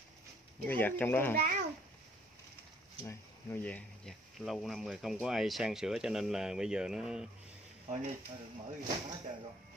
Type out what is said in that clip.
Cái giặt trong đó hả? Đây, ngôi nhà giặt lâu năm rồi không có ai sang sửa cho nên là bây giờ nó Thôi đi, thôi đừng mở cái hết trơn rồi.